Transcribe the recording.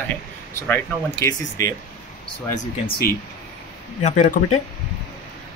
है। So right now one case is there. So as you can see, यहाँ पे रखो बेटे।